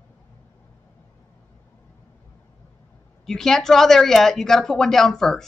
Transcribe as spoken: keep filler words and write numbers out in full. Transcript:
You can't draw there yet. You gotta put one down first.